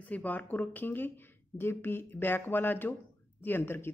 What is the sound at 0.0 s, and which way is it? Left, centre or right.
Speech, left.